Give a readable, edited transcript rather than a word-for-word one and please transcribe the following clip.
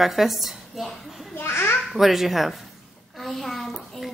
Breakfast? Yeah. Yeah. What did you have? I had a